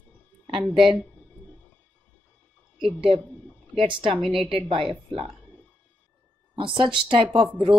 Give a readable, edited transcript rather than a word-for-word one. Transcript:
and then it gets terminated by a flower. Now such type of growth